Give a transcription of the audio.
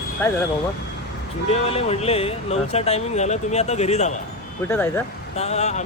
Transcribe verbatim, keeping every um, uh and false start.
काय झालं भाऊ मग? झुडिओवाले म्हटले नऊचा टायमिंग झाला, तुम्ही आता घरी जावा. कुठं जायचं? आता.